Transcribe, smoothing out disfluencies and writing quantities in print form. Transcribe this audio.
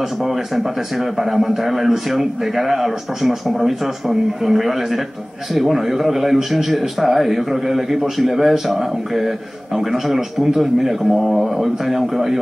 Supongo que este empate sirve para mantener la ilusión de cara a los próximos compromisos con rivales directos. Sí, bueno, yo creo que la ilusión sí está ahí. Yo creo que el equipo, si le ves, aunque no saque los puntos, mira, como hoy también, aunque iba